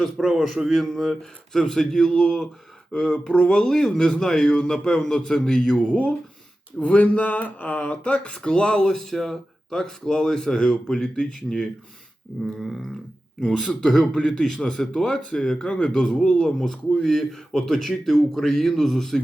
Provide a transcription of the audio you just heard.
Справа, що він це все діло провалив, не знаю, напевно, це не його вина, а так склалися ну, геополітична ситуація, яка не дозволила Московії оточити Україну з усіх.